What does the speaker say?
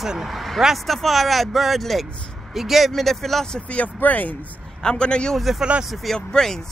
Rastafari Birdlegs. He gave me the philosophy of brains. I'm going to use the philosophy of brains.